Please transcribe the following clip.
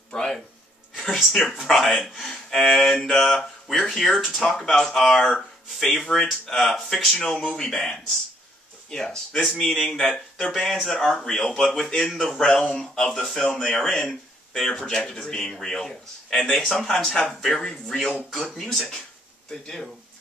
Brian. Courtesy of Brian. And we're here to talk about our favorite fictional movie bands. Yes. This meaning that they're bands that aren't real, but within the realm of the film they are in, they are projected as being real. Yes. And they sometimes have very real good music. They do.